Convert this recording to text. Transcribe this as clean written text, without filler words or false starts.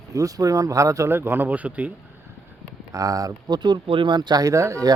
Huge পরিমাণ ভাড়া চলে, ঘনবসতি আর প্রচুর পরিমাণ চাহিদা এই।